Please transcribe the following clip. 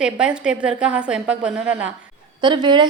Step by step जर का हा स्वयंपाक बनवला ना तर वेळ.